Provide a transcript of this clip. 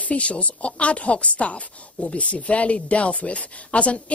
Officials or ad hoc staff will be severely dealt with as an